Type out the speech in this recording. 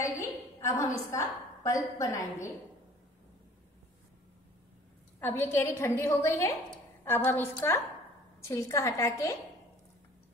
अब हम इसका पल्प बनाएंगे। अब ये कैरी ठंडी हो गई है। अब हम इसका छिलका हटा के।